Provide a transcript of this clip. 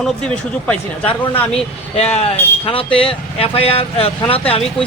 অবধি আমি সুযোগ পাইছি না, যার কারণে আমি থানাতে এফআইআর, থানাতে আমি।